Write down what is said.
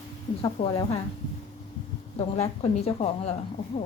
มีครอบครัวแล้วค่ะ หลงรักคนมีเจ้าของเหรอ โอ้โห